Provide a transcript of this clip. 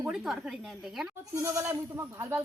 করি তরকারি নেন দেখে। তিনবেলায় মুই তোমাক ভাল ভাল।